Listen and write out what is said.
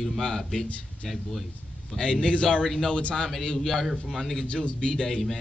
The mob, bitch. Jack Boys. Hey, niggas already know what time it is. We out here for my nigga Juice B-Day, man.